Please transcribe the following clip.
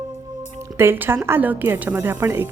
तेल छान आलं की याच्यामध्ये आपण एक